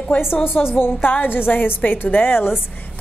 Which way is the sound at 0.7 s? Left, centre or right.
Left.